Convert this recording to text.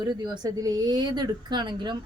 ഒരു ദിവസം ഇതിൽ ഏതെടുക്കുകയാണെങ്കിലും.